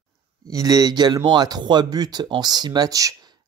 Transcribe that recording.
Il est également à 3 buts en 6 matchs.